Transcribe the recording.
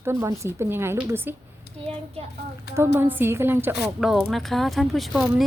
ต้นบอนสีเป็นยังไงลูกดูสิ ยังจะออก ต้นบอนสีกำลังจะออกดอกนะคะ ท่านผู้ชมนี่